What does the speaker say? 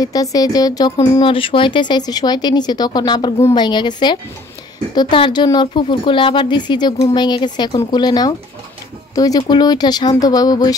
হইতাছে যে যখন ওর শোয়াইতে চাইছে, শোয়াইতে নিছে, তখন আবার ঘুম ভেঙে গেছে। তো তার জন্য ওর ফুফুর কোলে আবার দিছি যে ঘুম ভেঙে গেছে, এখন কুলে নাও। তো ওই যে কুলে উঠা শান্তভাবে বসে।